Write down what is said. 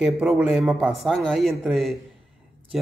Qué problema pasan ahí entre.